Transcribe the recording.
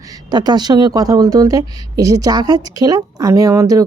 তা তার সঙ্গে কথা বলতে বলতে এসে চা খেলাম। আমি আমাদের।